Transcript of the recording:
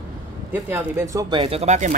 Tiếp theo thì bên shop về cho các bác cái máy.